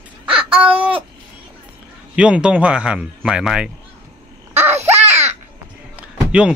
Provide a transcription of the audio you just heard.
阿公。用东话喊奶奶。阿萨。用。